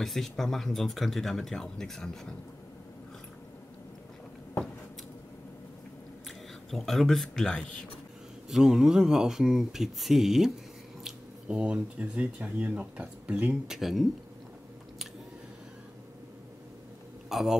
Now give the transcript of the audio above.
Euch sichtbar machen, sonst könnt ihr damit ja auch nichts anfangen. So, also bis gleich. So, nun sind wir auf dem PC und ihr seht ja hier noch das Blinken. Aber